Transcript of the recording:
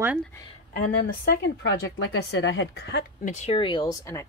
One. And then the second project, like I said, I had cut materials and I